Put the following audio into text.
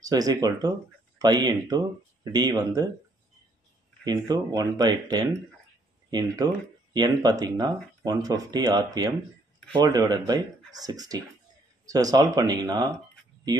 So is equal to pi into D வந்து into 1 by 10 into N பார்த்தீங்கன்னா 150 RPM whole divided by 60. So solve பண்ணிங்கன்னா.